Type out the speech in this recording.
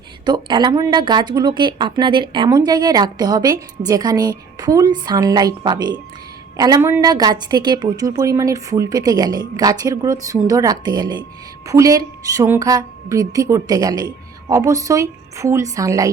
তো অ্যালামন্ডা গাছগুলোকে আপনাদের এমন জায়গায় রাখতে হবে যেখানে ফুল সানলাইট পাবে। অ্যালামন্ডা গাছ থেকে প্রচুর পরিমাণের ফুল পেতে গেলে, গাছের গ্রোথ সুন্দর রাখতে গেলে, ফুলের সংখ্যা বৃদ্ধি করতে গেলে অবশ্যই ফুল সানলাইট।